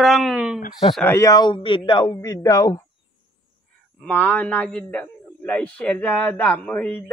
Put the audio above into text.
अख्रां सायाव बिरदाव बिरदाव मा नागिरदों नोंलाय सेरजा दामै।